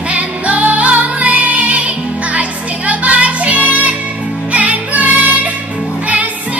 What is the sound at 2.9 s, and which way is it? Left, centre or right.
Music, right.